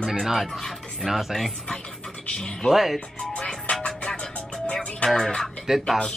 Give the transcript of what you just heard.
Minaj, you know what I'm saying? But her tetas.